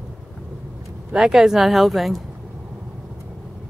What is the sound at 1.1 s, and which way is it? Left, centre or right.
Speech, centre.